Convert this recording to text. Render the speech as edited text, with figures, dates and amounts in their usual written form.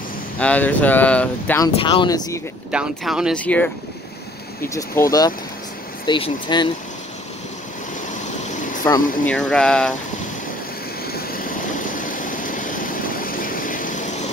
There's a downtown is here. He just pulled up Station 10 from near.